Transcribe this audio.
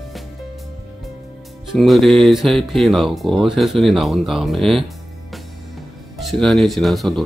식물이 새 잎이 나오고 새순이 나온 다음에 시간이 지나서